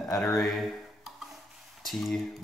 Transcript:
Ettore T.